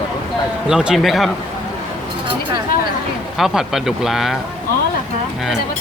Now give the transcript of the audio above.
ลองชิมไหมครับ นี่คือข้าวอะไร ข้าวผัดปลาดุกล้า อ๋อเหรอคะ อ่า แสดงว่า